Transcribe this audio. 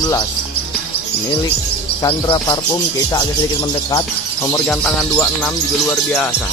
Milik Chandra Parfum. Kita agak sedikit mendekat. Nomor gantangan 26 juga luar biasa.